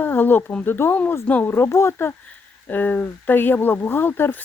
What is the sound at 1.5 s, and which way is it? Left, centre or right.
Speech, left.